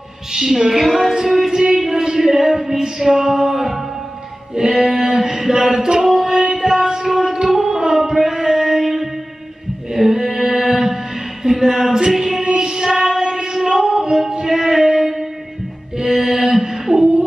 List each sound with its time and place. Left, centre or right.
0.3 s music: centre
0.8 s child singing: centre
1.4 s music: right
5.5 s a sound: right
6.5 s music: centre
8.0 s a sound: centre
9.8 s music: right
11.6 s chant: centre
12.5 s child singing: right
13.8 s music: right
16.5 s a sound: centre